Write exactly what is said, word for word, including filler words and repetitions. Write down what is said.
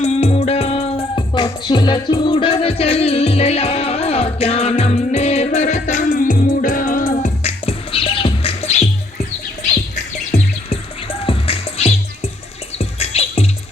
తమ్ముడా. పక్షుల చూడవ చెల్లెలా, జ్ఞానం నేర్వర తమ్ముడా.